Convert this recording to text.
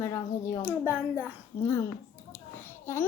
Merak ediyorum. Ben de. Yani.